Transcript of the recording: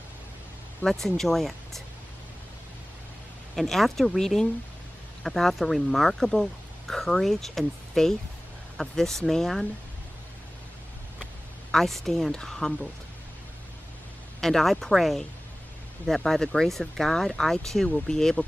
Let's enjoy it. And after reading about the remarkable courage and faith of this man, I stand humbled. And I pray that by the grace of God, I too will be able